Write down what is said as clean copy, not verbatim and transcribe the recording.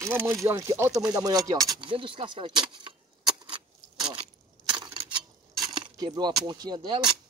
Uma mandioca aqui, olha o tamanho da mandioca aqui, ó. Dentro dos cascalhos aqui, ó. Ó. Quebrou a pontinha dela.